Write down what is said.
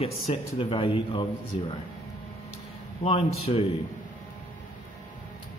Gets set to the value of 0. Line 2.